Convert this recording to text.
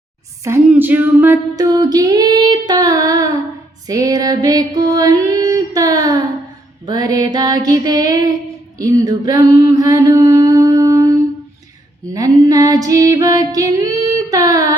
ಸಂಜು ಮತ್ತು ಗೀತಾ ಸೇರಬೇಕು ಅಂತ ಬರೆದಾಗಿದೆ ಇಂದು ಬ್ರಹ್ಮನು. ನನ್ನ ಜೀವಕ್ಕಿಂತ.